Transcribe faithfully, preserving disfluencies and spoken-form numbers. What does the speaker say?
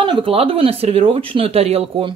И выкладываю на сервировочную тарелку.